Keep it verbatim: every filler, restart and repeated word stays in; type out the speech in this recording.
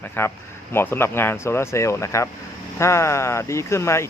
นะครับ เหมาะสำหรับงานโซลาร์เซลล์นะครับ ถ้าดีขึ้นมาอีก